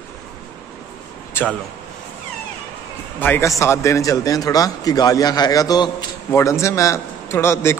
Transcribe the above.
चलो भाई का साथ देने चलते हैं थोड़ा, कि गालियाँ खाएगा तो वार्डन से मैं थोड़ा देख।